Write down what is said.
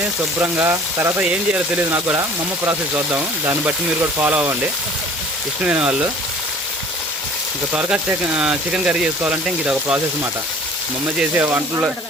శుభ్రంగా. తర్వాత ఏం చేయాలో తెలియదు నాకు కూడా. మా అమ్మ ప్రాసెస్ చూద్దాం, దాన్ని బట్టి మీరు కూడా ఫాలో అవ్వండి ఇష్టమైన వాళ్ళు. ఇంకా త్వరగా చికెన్ కర్రీ చేసుకోవాలంటే ఇంక ఇది ఒక ప్రాసెస్ అన్నమాట. మా అమ్మ చేసే వంటల్లో.